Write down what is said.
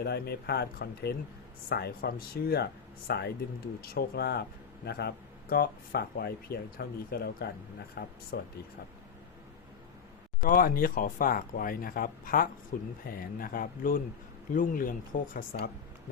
ได้ไม่พลาดคอนเทนต์สายความเชื่อสายดึงดูดโชคลาภนะครับ ก็ฝากไว้เพียงเท่านี้ก็แล้วกันนะครับ สวัสดีครับ ก็อันนี้ขอฝากไว้นะครับ พระขุนแผนนะครับ รุ่นรุ่งเรืองโภคทรัพย์